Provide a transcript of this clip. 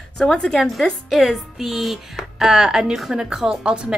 So once again, this is the Anew Clinical Ultimate